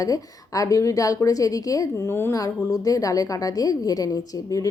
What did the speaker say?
আর বিউলির ডাল করেছে এদিকে নুন আর হলুদ দিয়ে ডালে কাটা দিয়ে ঘেটে নিচ্ছি। বিউলি।